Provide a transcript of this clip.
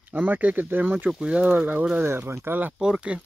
Nada más que hay que tener mucho cuidado a la hora de arrancarlas porque